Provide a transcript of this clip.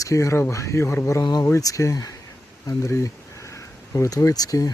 Ігор Барановицький, Андрій Витвицький.